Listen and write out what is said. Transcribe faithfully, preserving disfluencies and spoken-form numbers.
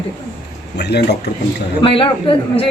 महिला डॉक्टर पण महिला डॉक्टर म्हणजे.